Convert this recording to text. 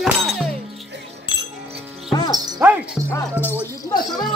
இந்த சபை.